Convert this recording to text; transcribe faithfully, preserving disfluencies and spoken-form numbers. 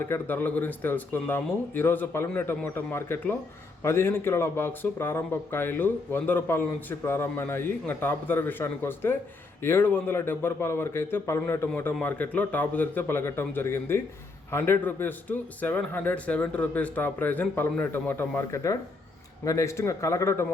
Market ధరల గురించి తెలుసుకుందాము. ఈరోజు పలమనేరు టమోటా మార్కెట్లో పదిహేను కిలోల బాక్సు ప్రారంభ కాయలు వంద రూపాయల నుంచి ప్రారంభమైనాయి. ఇంకా టాప్ ధర విషయానికి వస్తే ఏడు వందల డెబ్బై రూపాయల వరకు అయితే పలమనేరు టమోటా మార్కెట్లో టాప్ ధర అయితే పలకటం జరిగింది. Hundred rupees to seven hundred seventy rupees top price in Palamaner tomato market. ఇంకా నెక్స్ట్ ఇంకా కలకడ టమోటా.